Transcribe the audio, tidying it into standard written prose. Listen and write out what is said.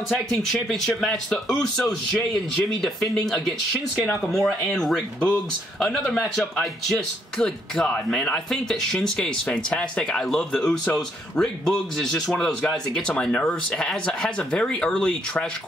Tag Team Championship match, the Usos, Jey and Jimmy defending against Shinsuke Nakamura and Rick Boogs. Another matchup I just, good God, man. I think that Shinsuke is fantastic. I love the Usos. Rick Boogs is just one of those guys that gets on my nerves. Has a very early trash